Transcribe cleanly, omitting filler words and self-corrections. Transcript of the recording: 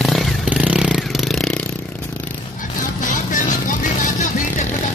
อันดับ3เป็นรถของทีมงานช่างพีเจ็ดประจำ